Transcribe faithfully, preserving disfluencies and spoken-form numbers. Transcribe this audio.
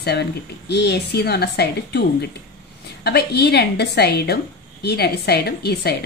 Seven കിട്ടി. ഈ A C എന്ന് പറഞ്ഞ സൈഡ് ടൂവും കിട്ടി. അപ്പൊ ഈ രണ്ട് സൈഡും ഈ സൈഡും ഈ സൈഡും.